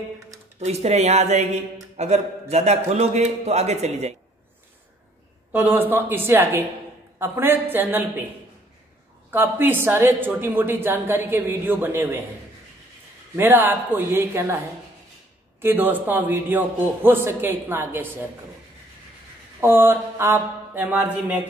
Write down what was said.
तो इस तरह यहाँ आ जाएगी, अगर ज़्यादा खोलोगे तो आगे चली जाएगी। तो दोस्तों इससे आगे अपने चैनल पे काफ़ी सारे छोटी मोटी जानकारी के वीडियो बने हुए हैं। मेरा आपको यही कहना है कि दोस्तों वीडियो को हो सके इतना आगे शेयर करो और आप MRG।